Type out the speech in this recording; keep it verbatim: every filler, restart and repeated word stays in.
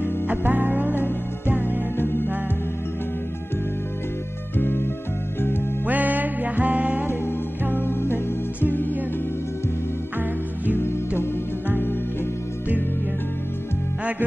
A barrel of dynamite. Well, you had it coming to you, and you don't like it, do you? A good